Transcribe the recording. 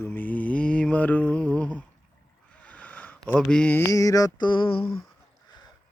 তুমি মারো অবিরত।